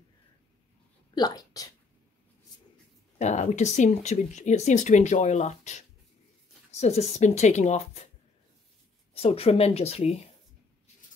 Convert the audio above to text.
Light, which it seems to enjoy a lot since it's been taking off so tremendously.